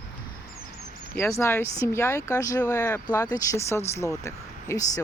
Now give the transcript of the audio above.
Я знаю, сім'я, яка живе, платить 600 злотих. І все.